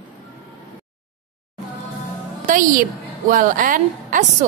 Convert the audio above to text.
Tayyib, wal an.